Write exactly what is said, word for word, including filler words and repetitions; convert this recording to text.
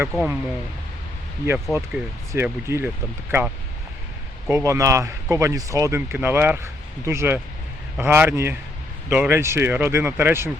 Якому є фотки цієї будівлі, там така кована, ковані сходинки наверх, дуже гарні. До речі, родина Терещенків.